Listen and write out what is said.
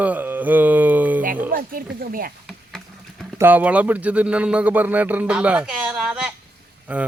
തവള പിടിച്ച് തിന്നണം എന്നൊക്കെ പറഞ്ഞിട്ടുണ്ടല്ലോ. കേറാതെ.